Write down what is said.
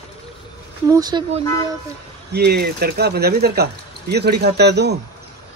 मुंह से बोल लिया। ये तड़का, पंजाबी तड़का, ये थोड़ी खाता है तू।